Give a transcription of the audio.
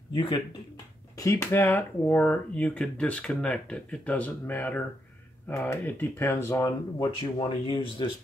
You could keep that or you could disconnect it. It doesn't matter. It depends on what you want to use this.